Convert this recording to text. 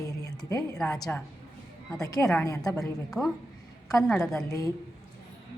ಅಂತಿದೆ ರಾಜ, ಅದಕ್ಕೆ ರಾಣಿ ಅಂತ ಬರೀಬೇಕು. ಕನ್ನಡದಲ್ಲಿ.